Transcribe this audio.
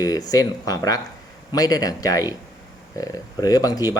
เส้นความรักไม่ได้ดั่งใจ หรือบางที